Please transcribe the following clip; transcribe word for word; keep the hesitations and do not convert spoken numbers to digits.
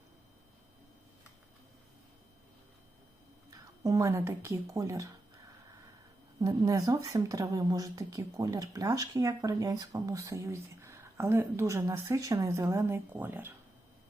У мене такий колір не зовсім трави, може такий колір пляшки, як в Радянському Союзі, але дуже насичений зелений колір.